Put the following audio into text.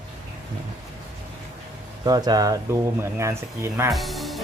ก็จะดูเหมือนงานสกรีนมาก